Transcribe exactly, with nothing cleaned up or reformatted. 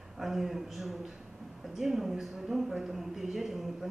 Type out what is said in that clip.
Они живут отдельно, у них свой дом, поэтому переезжать они не планируют.